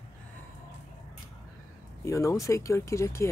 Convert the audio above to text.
E eu não sei que orquídea que